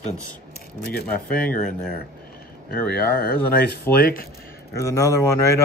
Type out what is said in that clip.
Let me get my finger in there. There we are. There's a nice flake. There's another one right